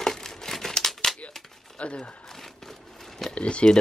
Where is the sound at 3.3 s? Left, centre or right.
Left.